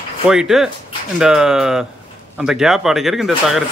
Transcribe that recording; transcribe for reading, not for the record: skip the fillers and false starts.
போயிட்டு அந்த கேப் அடைக்கிறதுக்கு இந்த தகர.